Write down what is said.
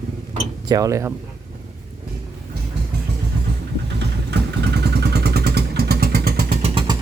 แจ๋วเลยครับ